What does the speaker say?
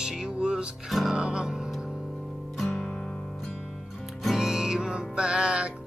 She was calling, even back.